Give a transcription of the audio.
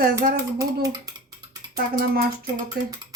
Зараз буду так намащувати.